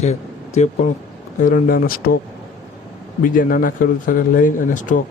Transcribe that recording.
છે તે પણ એરંડાનો સ્ટોક બીજા નાના ખેડૂત સાથે લઈ અને સ્ટોક.